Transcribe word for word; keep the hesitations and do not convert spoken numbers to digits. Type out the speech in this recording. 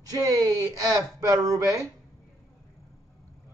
J F Berube.